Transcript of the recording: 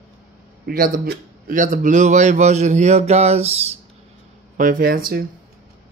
We got the Blu-ray version here, guys. Very fancy.